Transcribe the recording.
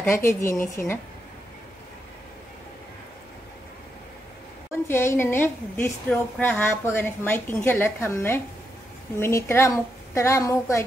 आधा केजीनी सिना। से ꯑꯩꯅꯅꯦ ꯗꯤꯁ ꯗ꯭ꯔꯣꯞ ꯈꯔ ꯍꯥꯞꯄꯒꯅꯦ ꯁꯨꯃꯥꯏꯅ ꯇꯤꯡꯁꯤꯜꯂ ꯊꯝꯃꯦ ꯃꯤꯅꯤꯠ 10ꯃꯨꯛ।